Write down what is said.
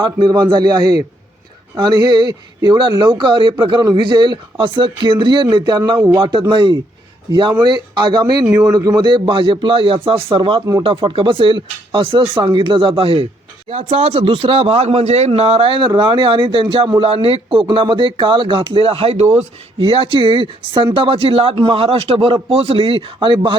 लाट निर्माण झाली आहे आणि हे एवढ्या लवकर हे प्रकरण विजेल असं केंद्रीय नेत्यांना वाटत नाही. यामुळे आगामी निवडणुकीमध्ये भाजपला याचा सर्वात मोठा फटका बसेल असं सांगितलं जात आहे. याचाच दुसरा भाग म्हणजे नारायण राणे आणि त्यांच्या मुलांनी कोकणामध्ये काल घातलेला हैदोस याची संतापाची लाट महाराष्ट्रभर पोचली आणि.